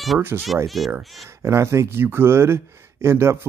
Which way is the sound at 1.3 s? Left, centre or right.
Right.